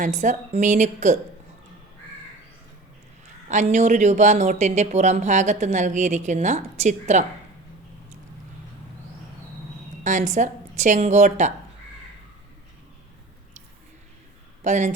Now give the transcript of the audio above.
Answer മിനുക്ക്. 500 രൂപ നോട്ടിന്റെ പുറംഭാഗത്ത് നൽകിയിരിക്കുന്ന ചിത്രം? ആൻസർ ചെങ്കോട്ട. 15.